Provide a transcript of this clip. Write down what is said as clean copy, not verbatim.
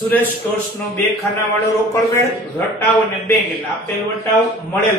સુરેશ સ્ટોર્સનો બે ખાનાવાળો રોકડ મેળ, વટાવ અને બેંક એટલે આપેલ વટાવ, મળેલ.